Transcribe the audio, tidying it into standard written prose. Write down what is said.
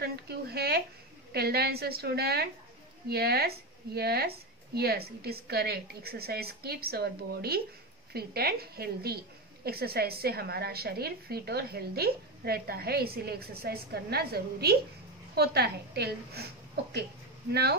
क्यों है? Tell the answer, student. Yes, yes, yes, it is correct. Exercise keeps our body fit and healthy. Exercise से हमारा शरीर fit और healthy रहता है, इसीलिए एक्सरसाइज करना जरूरी होता है। Tell okay now.